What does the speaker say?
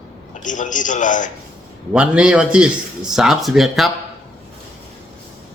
วันนี้วันที่เท่าไหร่ วันนี้วันที่ 31 ครับ